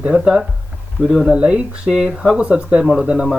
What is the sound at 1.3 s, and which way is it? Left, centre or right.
Speech, centre.